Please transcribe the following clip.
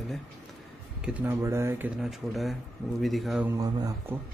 कितना बड़ा है कितना छोटा है वो भी दिखाऊंगा मैं आपको।